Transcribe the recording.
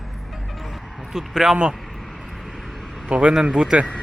Тут прямо повинен бути.